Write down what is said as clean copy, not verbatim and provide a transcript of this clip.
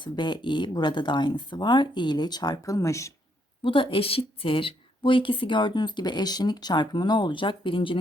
BI, burada da aynısı var. I ile çarpılmış. Bu da eşittir. Bu ikisi gördüğünüz gibi eşlenik çarpımı ne olacak? Birincinin